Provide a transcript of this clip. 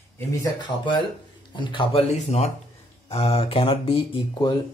M is a couple, and couple is not cannot be equal.